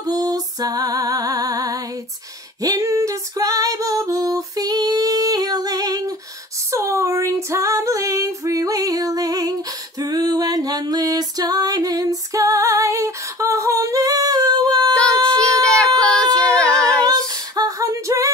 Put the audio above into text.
Sights, indescribable feeling, soaring, tumbling, freewheeling through an endless diamond sky, a whole new world. Don't you dare close your eyes. 100.